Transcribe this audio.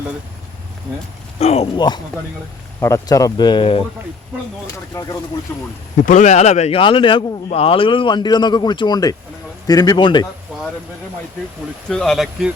അടച്ച റബ്ബേ. ഇപ്പോഴും നൂറുകണക്കിന് ആൾക്കാർ ഒന്ന് കുളിച്ചു പോകുന്നുണ്ട്. ഇപ്പോഴും അല്ല, ആളുണ്ട്. ഞാൻ ആളുകൾ വണ്ടിയിലൊന്നൊക്കെ കുളിച്ചു പോണ്ടേ, തിരുമ്പി പോണ്ടേ. പാരമ്പര്യമായിട്ട് കുളിച്ച് അലക്കി.